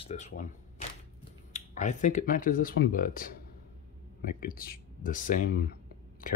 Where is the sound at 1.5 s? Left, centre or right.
Left.